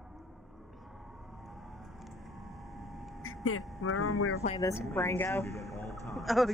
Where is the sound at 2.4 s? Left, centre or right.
Centre.